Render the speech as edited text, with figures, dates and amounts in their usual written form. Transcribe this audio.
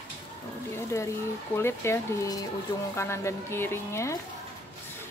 Oh, dia dari kulit ya di ujung kanan dan kirinya.